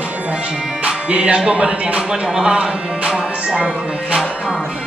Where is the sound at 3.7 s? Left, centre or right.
Right.